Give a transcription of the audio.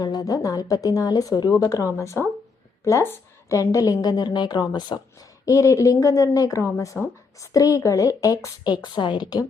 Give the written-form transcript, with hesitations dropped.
ഉള്ളത് 44 സ്വരൂപ chromosome plus 2 ലിംഗനിർണയ chromosome. ഈ ലിംഗനിർണയ chromosome സ്ത്രീകളിൽ XX ആയിരിക്കും.